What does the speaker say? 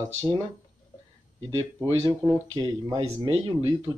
Gelatina e depois eu coloquei mais meio litro.